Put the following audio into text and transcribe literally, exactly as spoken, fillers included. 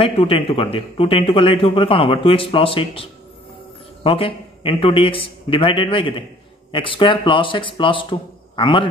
Two ten two କରିଦିଅ। Two ten two କଲେ ଏଠି ଉପରେ କ'ଣ ହେବ? Two x plus eight, okay, into dx divided by କେତେ? X square plus x plus two। ଆମର।